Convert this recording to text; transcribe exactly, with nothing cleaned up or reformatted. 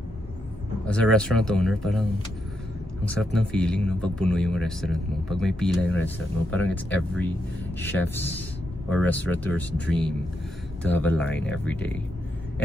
As a restaurant owner, parang ang sarap ng feeling, no? Pag puno yung restaurant mo. Pag may pila yung restaurant mo, parang it's every chef's or restaurateur's dream to have a line every day.